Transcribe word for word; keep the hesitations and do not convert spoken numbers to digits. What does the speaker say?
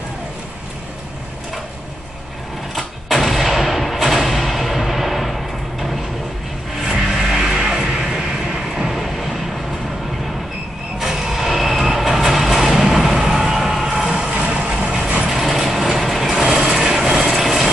(no speech)